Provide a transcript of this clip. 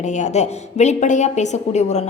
கிடையாது. வெளிப்படையாக பேசக்கூடிய ஒரு